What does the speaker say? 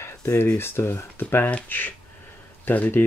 There is the badge that it